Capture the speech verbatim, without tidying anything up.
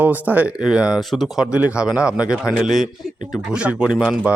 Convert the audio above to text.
অবস্থায় শুধু খড় দিলে খাবে না, আপনাকে ফাইনালি একটু ভুসির পরিমাণ বা।